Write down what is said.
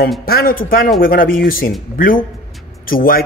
From panel to panel, we're gonna be using blue to white.